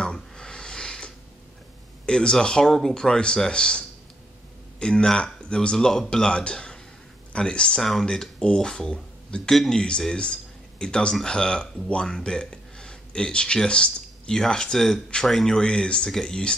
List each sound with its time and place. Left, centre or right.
0.1 s a sound: left
2.0 s speech: left
15.6 s speech: left